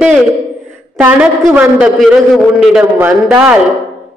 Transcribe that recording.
தனக்கு வந்த பிறகு உன்னிடம் வந்தால்.